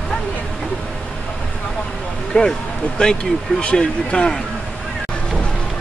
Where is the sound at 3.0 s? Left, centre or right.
Centre.